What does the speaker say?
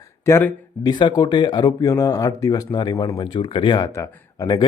ત્યારે ડીસા કોર્ટે આરોપીઓના 8 દિવસના રિમાન્ડ મંજૂર કર્યા હતા અને ગઈ.